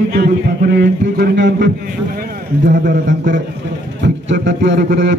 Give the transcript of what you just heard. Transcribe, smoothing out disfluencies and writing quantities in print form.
Table ପାଖରେ entry କରିନିଅନ୍ତୁ, ଯାହାଦ୍ୱାରା ତାଙ୍କର ପିକ୍ଚରଟା ତିଆରି କରାଯାଇ।